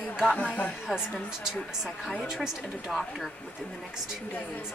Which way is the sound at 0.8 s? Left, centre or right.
Centre.